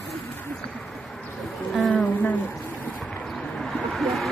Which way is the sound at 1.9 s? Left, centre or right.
Centre.